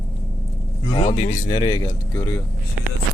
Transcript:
Abi Görüyor musun? biz nereye geldik görüyor.